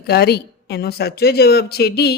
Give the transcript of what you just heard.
અધિકારી. એનો સાચો જવાબ છે ડી.